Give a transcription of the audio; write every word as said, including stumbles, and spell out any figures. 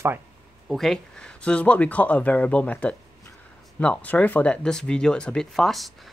Fine. Okay, so this is what we call a variable method. Now, sorry for that, this video is a bit fast.